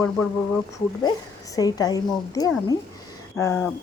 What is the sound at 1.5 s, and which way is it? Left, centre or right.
Speech, centre.